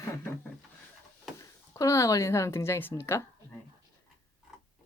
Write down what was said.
코로나 걸린 사람 등장했습니까? 네.